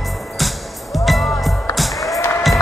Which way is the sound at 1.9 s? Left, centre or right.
Left.